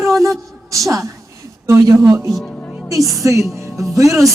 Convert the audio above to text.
На очах, то його єдиний син вирос.